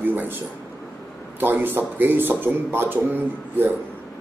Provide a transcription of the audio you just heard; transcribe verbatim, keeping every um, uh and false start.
以為常，袋住十幾十種八種藥。